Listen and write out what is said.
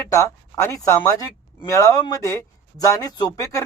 आणि सामाजिक मेळाव्यामध्ये जाणे सोपे करणे.